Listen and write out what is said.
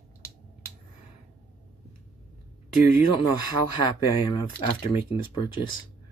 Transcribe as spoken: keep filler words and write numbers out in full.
Dude, you don't know how happy I am after making this purchase.